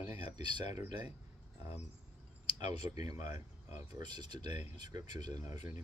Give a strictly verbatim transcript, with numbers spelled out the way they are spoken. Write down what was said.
Happy Saturday. Um, I was looking at my uh, verses today, scriptures, and I was reading.